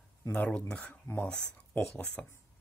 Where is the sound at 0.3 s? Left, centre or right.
Centre.